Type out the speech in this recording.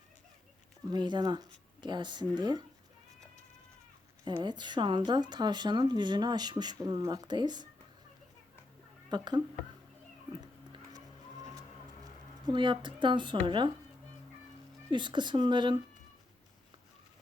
Meydana gelsin diye. Evet, şu anda tavşanın yüzünü açmış bulunmaktayız. Bakın. Bunu yaptıktan sonra üst kısımların